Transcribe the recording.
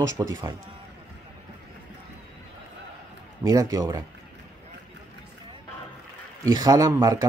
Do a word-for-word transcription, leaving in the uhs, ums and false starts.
Spotify. Mirad qué obra. Y Haaland marcando.